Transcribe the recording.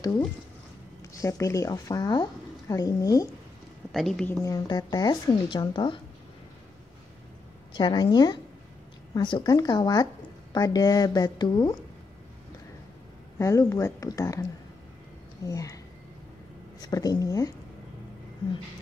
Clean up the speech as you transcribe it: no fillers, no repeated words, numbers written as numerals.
Saya pilih oval kali ini. Tadi bikin yang tetes yang dicontoh. Caranya, masukkan kawat pada batu, lalu buat putaran. Ya, seperti ini ya.